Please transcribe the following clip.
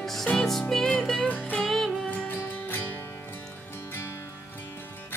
Sends me to heaven.